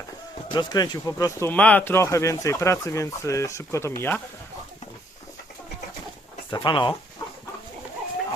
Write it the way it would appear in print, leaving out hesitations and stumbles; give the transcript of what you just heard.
Rozkręcił, po prostu ma trochę więcej pracy, więc szybko to mija. Stefano.